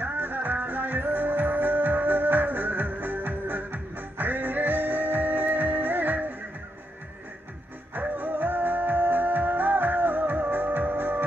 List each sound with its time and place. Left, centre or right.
0.0 s music: right
7.9 s music: right